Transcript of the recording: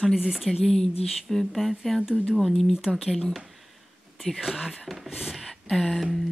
Dans les escaliers, il dit je veux pas faire dodo en imitant Kali. T'es grave.